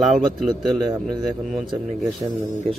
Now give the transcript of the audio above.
লাল বাতি হতে হলে আপনি যদি এখন মন চায় আপনি গ্যাসে গ্যাস।